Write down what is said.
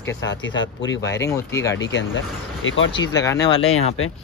के साथ ही साथ पूरी वायरिंग होती है गाड़ी के अंदर। एक और चीज़ लगाने वाले हैं यहाँ पे।